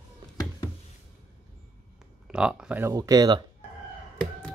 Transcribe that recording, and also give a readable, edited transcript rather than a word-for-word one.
Đó, vậy là ok rồi.